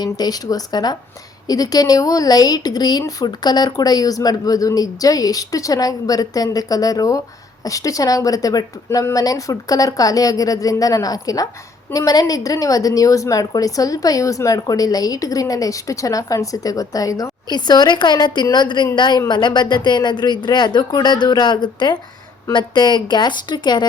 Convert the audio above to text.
ಟೇಸ್ಟ್ಗೋಸ್ಕರ. ಇದಕ್ಕೆ ನೀವು light green food colour ಕೂಡ ಯೂಸ್ ಮಾಡ್ಬೋದು. ನಿಜ ಎಷ್ಟು ಚೆನ್ನಾಗಿ ಬರುತ್ತೆ ಅಂದರೆ ಕಲರು ಅಷ್ಟು ಚೆನ್ನಾಗಿ ಬರುತ್ತೆ. ಬಟ್ ನಮ್ಮ ಮನೇಲಿ ಫುಡ್ ಕಲರ್ ಖಾಲಿ ಆಗಿರೋದ್ರಿಂದ ನಾನು ಹಾಕಿಲ್ಲ. ನಿಮ್ಮ ಮನೇಲಿ ಇದ್ದರೆ ನೀವು ಅದನ್ನು ಯೂಸ್ ಮಾಡ್ಕೊಳ್ಳಿ, ಸ್ವಲ್ಪ ಯೂಸ್ ಮಾಡ್ಕೊಳ್ಳಿ. ಲೈಟ್ ಗ್ರೀನಲ್ಲಿ ಎಷ್ಟು ಚೆನ್ನಾಗಿ ಕಾಣಿಸುತ್ತೆ ಗೊತ್ತಾ ಇದು. ಈ ಸೋರೆಕಾಯಿನ ತಿನ್ನೋದ್ರಿಂದ ಈ ಮಲಬದ್ಧತೆ ಏನಾದರೂ ಇದ್ದರೆ ಅದು ಕೂಡ ದೂರ ಆಗುತ್ತೆ. ಮತ್ತು ಗ್ಯಾಸ್ಟ್ರಿಕ್ ಯಾರು.